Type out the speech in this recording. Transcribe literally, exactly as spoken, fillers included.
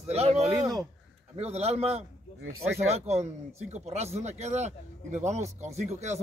Del alma, molino. Amigos del alma, hoy se va con cinco porrazos una queda y nos vamos con cinco quedas.